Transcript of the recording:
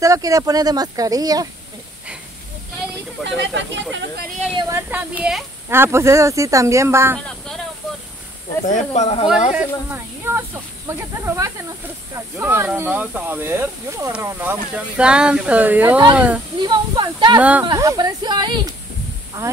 Usted lo quiere poner de mascarilla. Usted dice saber para quién se lo quería llevar también. Ah, pues eso sí también va. Usted es para jalársela. Mañoso, ¿por qué te robaste nuestros calzones? Yo no agarré nada, a ver, yo no agarré nada, muchacha. Santo Dios. Iba un fantasma, no. Apareció ahí. Ay.